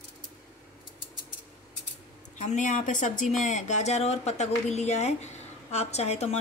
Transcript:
हमने यहाँ पे सब्जी में गाजर और पत्ता गोभी लिया है, आप चाहे तो।